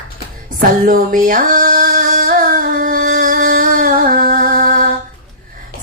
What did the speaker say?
Sallu Mia.